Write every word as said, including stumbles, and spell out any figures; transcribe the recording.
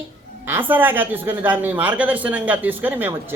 ఆసరాగా తీసుకుని, దాన్ని మార్గదర్శనంగా తీసుకొని మేము.